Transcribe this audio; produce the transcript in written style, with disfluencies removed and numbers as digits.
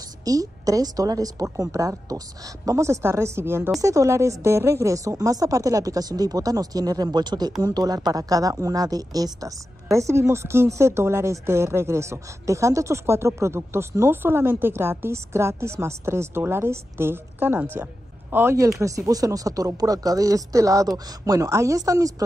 Y $3 por comprar dos. Vamos a estar recibiendo $13 de regreso. Más aparte, la aplicación de Ibotta nos tiene reembolso de $1 para cada una de estas. Recibimos $15 de regreso, dejando estos cuatro productos no solamente gratis, gratis más $3 de ganancia. Ay, el recibo se nos atoró por acá de este lado. Bueno, ahí están mis